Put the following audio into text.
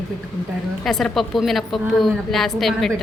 పెట్టుకుంటారు. పెసరపప్పు, మినపప్పు లాస్ట్ టైం.